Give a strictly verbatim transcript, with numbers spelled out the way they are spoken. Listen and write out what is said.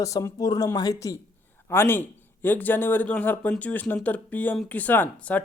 संपूर्ण माहिती आणि एक जानेवारी दोन हजार पंचवीस नंतर पी एम किसानसाठी.